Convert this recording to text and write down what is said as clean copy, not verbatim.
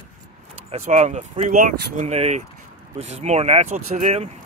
That's why on the free walks, which is more natural to them,